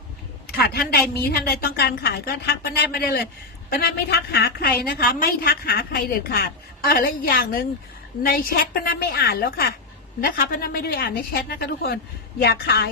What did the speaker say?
ค่ะท่านใดมีท่านใดต้องการขายก็ทักป้าแนบไม่ได้เลยป้าแนบไม่ทักหาใครนะคะ ไม่ทักหาใครเด็ดขาดเออและอีกอย่างหนึ่งในแชทป้าแนบไม่อ่านแล้วค่ะนะคะป้าแนบไม่ได้อ่านในแชทนะคะทุกคนอยากขาย